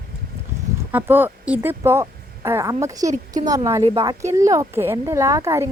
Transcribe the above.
അപ്പോൾ ഇതിപ്പോൾ അമ്മക്ക് ശരിക്കും എന്ന് പറഞ്ഞാൽ ബാക്കിയെല്ലാം ഓക്കെ, എന്റെ എല്ലാ കാര്യങ്ങളും.